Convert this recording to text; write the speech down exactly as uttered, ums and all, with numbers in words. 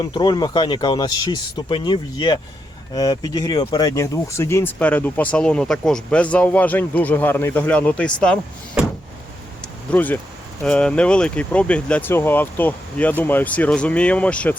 Контроль, механіка у нас шість ступенів, є е, підігрів передніх двох сидінь, спереду по салону також без зауважень, дуже гарний доглянутий стан. Друзі, е, невеликий пробіг для цього авто, я думаю, всі розуміємо, що